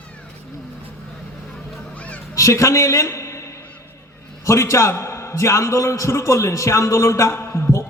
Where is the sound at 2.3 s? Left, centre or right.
Left.